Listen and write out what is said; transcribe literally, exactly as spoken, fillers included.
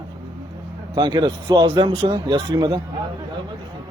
Tankere su az değil mi bu sene? Ya su yemeden?